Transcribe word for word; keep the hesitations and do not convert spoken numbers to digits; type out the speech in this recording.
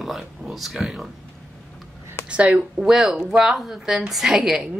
Like, what's going on? So, Will, rather than saying